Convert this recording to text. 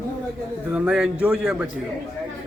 ഇത് നന്നായി എൻജോയ് ചെയ്യാൻ പറ്റിയത്.